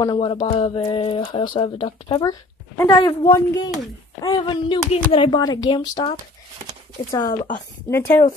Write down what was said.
One water bottle. I also have a Dr. Pepper. And I have one game. I have a new game that I bought at GameStop. It's a Nintendo.